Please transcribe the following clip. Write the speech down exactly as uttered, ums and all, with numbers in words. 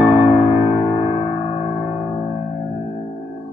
(no speech)